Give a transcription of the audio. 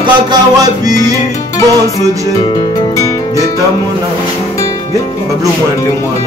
Kaka wapi bonsoje getamona babilo mwana ndenge wana.